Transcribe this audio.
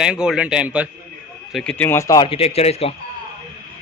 Golden temple, तो कितनी मस्त आर्किटेक्चर है इसका।